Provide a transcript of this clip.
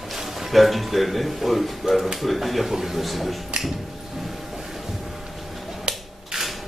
Tercihlerini oy vermek suretiyle yapabilmesidir.